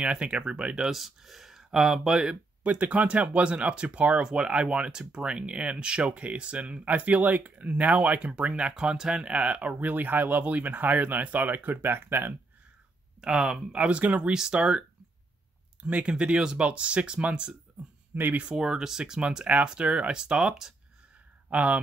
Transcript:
I think everybody does. But the content wasn't up to par of what I wanted to bring and showcase. And I feel like now I can bring that content at a really high level, even higher than I thought I could back then. I was going to restart making videos about 6 months, maybe 4 to 6 months after I stopped.